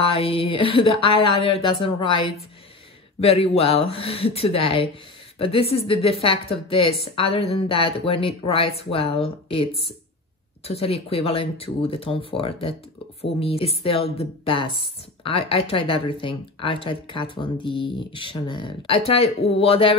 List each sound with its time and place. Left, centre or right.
0.0 s speech: left